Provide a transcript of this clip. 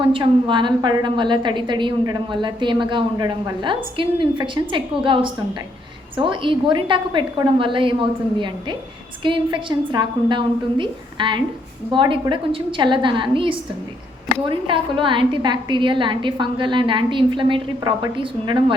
కొంచెం వానలు పడడం వల్ల, తడి తడి ఉండడం వల్ల, తేమగా ఉండడం వల్ల స్కిన్ ఇన్ఫెక్షన్స్ ఎక్కువగా వస్తుంటాయి. సో ఈ గోరింటాకు పెట్టుకోవడం వల్ల ఏమవుతుంది అంటే స్కిన్ ఇన్ఫెక్షన్స్ రాకుండా ఉంటుంది అండ్ బాడీ కూడా కొంచెం చల్లదనాన్ని ఇస్తుంది. గోరింటాకులో anti bacterial, anti fungal and anti inflammatory properties ఉండడం వల్ల.